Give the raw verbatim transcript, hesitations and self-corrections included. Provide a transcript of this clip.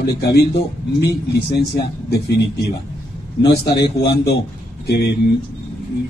Cabildo mi licencia definitiva. No estaré jugando que.